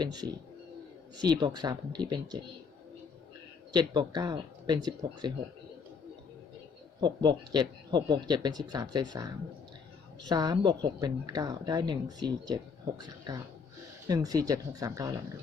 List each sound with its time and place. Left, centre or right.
0.0 s speech: centre
3.7 s speech: centre
7.0 s speech: centre
14.1 s speech: centre